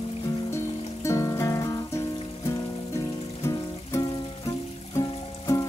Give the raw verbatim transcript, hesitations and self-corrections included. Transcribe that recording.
(no speech)